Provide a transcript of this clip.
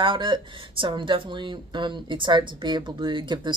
it. So I'm definitely excited to be able to give this